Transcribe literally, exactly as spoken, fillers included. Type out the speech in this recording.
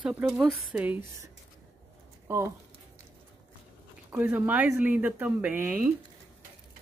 Só pra vocês. Ó. Que coisa mais linda também.